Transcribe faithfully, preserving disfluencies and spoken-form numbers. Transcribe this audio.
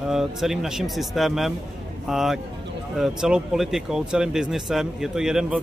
Celým naším systémem a celou politikou, celým biznisem. Je to jeden velký